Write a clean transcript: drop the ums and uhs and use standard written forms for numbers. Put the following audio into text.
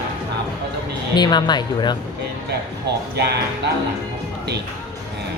ครับก็จะมี มีมาใหม่อยู่เนาะ เป็นแบบขอบยางด้านหลังพลาสติก